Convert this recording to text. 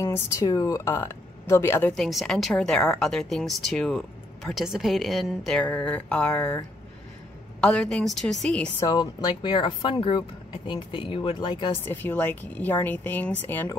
There'll be other things to enter. There are other things to participate in. There are other things to see. So, like, we are a fun group. I think that you would like us if you like yarny things and